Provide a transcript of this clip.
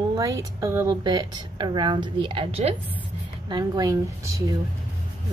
Light a little bit around the edges, and I'm going to